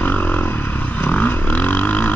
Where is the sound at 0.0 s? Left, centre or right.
Left.